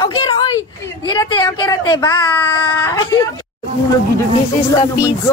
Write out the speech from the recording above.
Okay ra, oy. Di na te, okay ra te. Bye. This is the pizza.